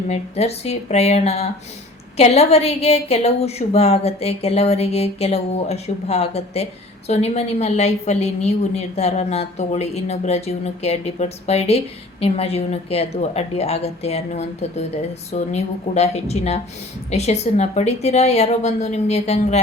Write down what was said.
Helmet ಧರಿಸಿ ಪ್ರಯಾಣ. ಕೆಲವರಿಗೆ ಕೆಲವು ಶುಭ ಆಗತ್ತೆ, ಕೆಲವರಿಗೆ ಕೆಲವು ಅಶುಭ ಆಗತ್ತೆ. ಸೊ ನಿಮ್ಮ ನಿಮ್ಮ ಲೈಫಲ್ಲಿ ನೀವು ನಿರ್ಧಾರನ ತಗೊಳ್ಳಿ. ಇನ್ನೊಬ್ಬರ ಜೀವನಕ್ಕೆ ಅಡ್ಡಿಪಡಿಸ್ಬೇಡಿ, ನಿಮ್ಮ ಜೀವನಕ್ಕೆ ಅದು ಅಡ್ಡಿ ಆಗತ್ತೆ ಅನ್ನುವಂಥದ್ದು ಇದೆ. ಸೊ ನೀವು ಕೂಡ ಹೆಚ್ಚಿನ ಯಶಸ್ಸನ್ನು ಪಡಿತೀರಾ. ಯಾರೋ ಬಂದು ನಿಮಗೆ.